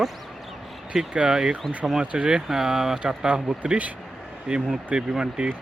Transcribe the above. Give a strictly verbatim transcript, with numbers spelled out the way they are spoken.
ঠিক এখন সময় হচ্ছে যে চারটা বত্রিশ। এই মুহূর্তে বিমানটি।